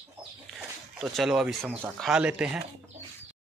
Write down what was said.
तो चलो अभी समोसा खा लेते हैं।